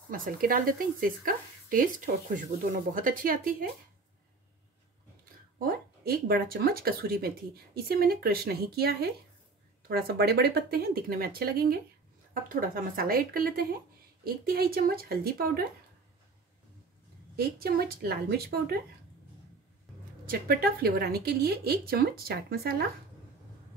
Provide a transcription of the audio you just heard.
Muscle के डाल देते हैं, इससे इसका टेस्ट और खुशबू दोनों बहुत अच्छी आती है। और एक बड़ा चम्मच कसूरी मेथी, इसे मैंने क्रश नहीं किया है, थोड़ा सा बड़े बड़े पत्ते हैं, दिखने में अच्छे लगेंगे। अब थोड़ा सा मसाला ऐड कर लेते हैं। 1/3 चम्मच हल्दी पाउडर, 1 चम्मच लाल मिर्च पाउडर, चटपटा फ्लेवर आने के लिए 1 चम्मच चाट मसाला।